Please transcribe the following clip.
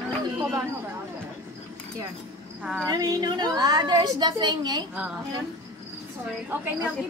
Hold on, hold on. I'll get it. Here. Emmy, no. Ah, there's the thing, eh? Sorry. Okay, Milky.